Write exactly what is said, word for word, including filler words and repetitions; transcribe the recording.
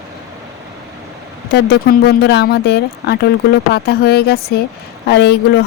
তা দেখুন বন্ধুরা, আমাদের আটলগুলো পাতা হয়ে গেছে আর এইগুলো।